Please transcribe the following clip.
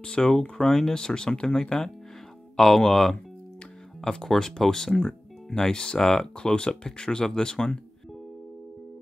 Ellipsocrinus or something like that. I'll, of course, post some nice close-up pictures of this one.